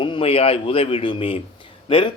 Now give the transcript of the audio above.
உண்மையாய் உதவிடுமே.